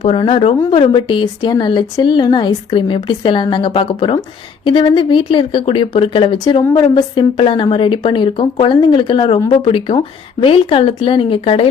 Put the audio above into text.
போகிறோம்னா ரொம்ப ரொம்ப டேஸ்டியாக நல்ல சில்லுன்னு ஐஸ்கிரீம் எப்படி செய்யலாம் நாங்கள் பார்க்க போகிறோம். இது வந்து வீட்டில் இருக்கக்கூடிய பொருட்களை வச்சு ரொம்ப ரொம்ப சிம்பிளாக நம்ம ரெடி பண்ணியிருக்கோம். குழந்தைங்களுக்கெல்லாம் ரொம்ப பிடிக்கும். வெயில் காலத்தில் நீங்கள் கடையில்